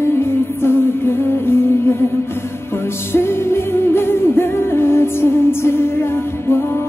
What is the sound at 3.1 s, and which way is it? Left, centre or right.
Music, left.